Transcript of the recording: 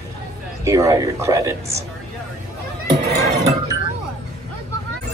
Here are your credits.